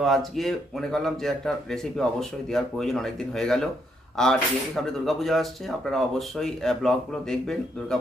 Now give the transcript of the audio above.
আজকে মনে করলাম যে একটা রেসিপি অবশ্যই দেওয়ার প্রয়োজন, অনেকদিন হয়ে গেল। আর যেহেতু সামনে দুর্গাপূজা আসছে, আপনারা অবশ্যই ব্লগগুলো দেখবেন। দুর্গা।